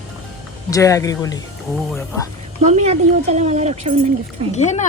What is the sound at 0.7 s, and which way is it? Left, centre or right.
Speech, centre.